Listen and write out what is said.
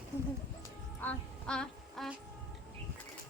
আয় আয় আয়।